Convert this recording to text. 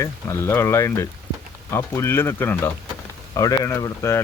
നല്ല വെള്ളമുണ്ട്. ആ പുല്ല് നിൽക്കണുണ്ടോ, അവിടെയാണ് ഇവിടുത്തെ.